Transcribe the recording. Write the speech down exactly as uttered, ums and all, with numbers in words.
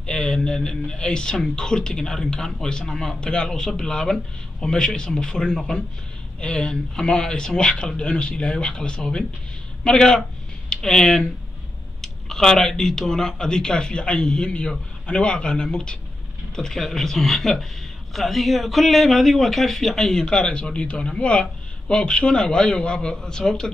Aysan ka hortegin arrinkan oo aysan ama dagaal uusan bilaaban oo meesha aysanba furin noqon ama aysan wax kala dhicin oo Ilaahay wax kala sababin. Marka qaar ay dhihi doona adig kaa fiican yihiin iyo aniga waa aqaanaa mugti dadka reer Soomaalida, adiga kolleyba adiga waa kaa fiican yihiin, qaar ay soo dhihi doonaan. Waa waa ogsoona, waayo waaba sababta.